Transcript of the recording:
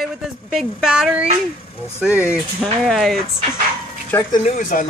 With this big battery? We'll see. All right. Check the news on.